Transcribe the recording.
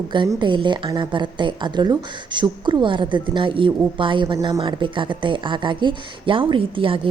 ಗಂಟೆಯಲ್ಲೇ ಹಣ ಬರುತ್ತೆ. ಅದರಲ್ಲೂ ಶುಕ್ರವಾರದ ದಿನ ಈ ಉಪಾಯವನ್ನು ಮಾಡಬೇಕಾಗತ್ತೆ. ಹಾಗಾಗಿ ಯಾವ ರೀತಿಯಾಗಿ